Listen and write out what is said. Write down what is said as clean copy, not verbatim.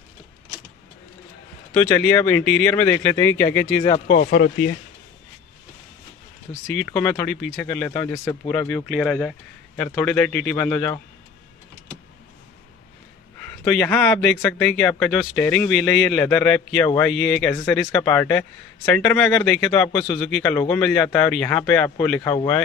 तो चलिए अब इंटीरियर में देख लेते हैं कि क्या क्या चीज़ें आपको ऑफर होती है। तो सीट को मैं थोड़ी पीछे कर लेता हूँ जिससे पूरा व्यू क्लियर आ जाए। यार थोड़ी देर टीटी बंद हो जाओ। तो यहाँ आप देख सकते हैं कि आपका जो स्टीयरिंग व्हील है ये लेदर रैप किया हुआ है, ये एक एसेसरीज़ का पार्ट है। सेंटर में अगर देखें तो आपको सुजुकी का लोगो मिल जाता है और यहाँ पे आपको लिखा हुआ है।